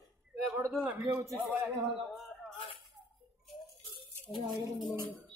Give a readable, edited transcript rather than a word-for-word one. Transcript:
Photo তুল না, video করছিস।